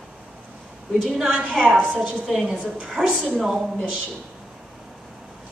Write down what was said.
We do not have such a thing as a personal mission.